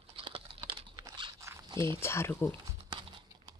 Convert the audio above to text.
얘 자르고.